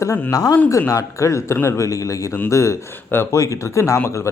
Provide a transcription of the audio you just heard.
4 நாட்கள் திருநெல்வேலியில் இருந்து போய்கிட்டு இருக்கு நாமக்கல்.